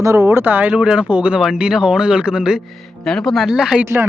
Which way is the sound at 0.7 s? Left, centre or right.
Right.